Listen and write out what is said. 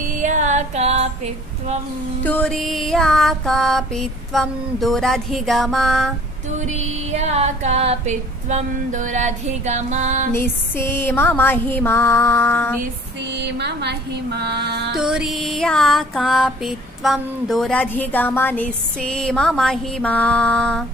तुरीया कापि त्वं। तुरीया कापि त्वं दुरधिगमा। तुरीया कापि त्वं दुरधिगमा। निस्सीम महिमा। निस्सीम महिमा। तुरीया कापि त्वं दुरधिगम निस्सीम महिमा।